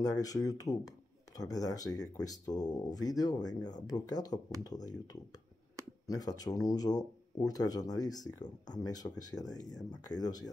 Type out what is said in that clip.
Andare su YouTube, potrebbe darsi che questo video venga bloccato appunto da YouTube. Ne faccio un uso ultra giornalistico, ammesso che sia lei, ma credo sia.